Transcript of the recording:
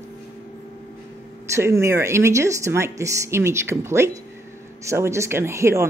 Two mirror images to make this image complete. So we're just going to head on.